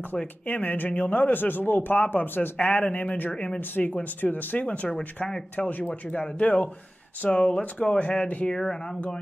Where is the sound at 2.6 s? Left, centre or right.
Left.